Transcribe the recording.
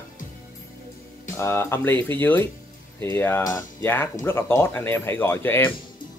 Âm ly phía dưới thì giá cũng rất là tốt, anh em hãy gọi cho em.